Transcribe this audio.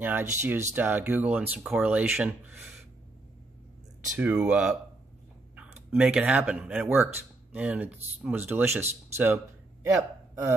I just used Google and some correlation to make it happen, and it worked, and it was delicious. So, yep.